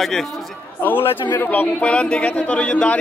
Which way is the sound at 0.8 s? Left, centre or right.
Left.